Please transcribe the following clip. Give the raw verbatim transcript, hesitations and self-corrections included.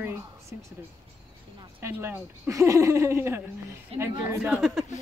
Very sensitive and loud. Yeah. And very loud.